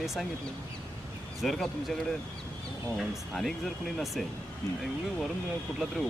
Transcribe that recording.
सांगितलं, जर का तुमच्याकडे स्थानिक जर कोणी नसेल, वरून कुठला तरी.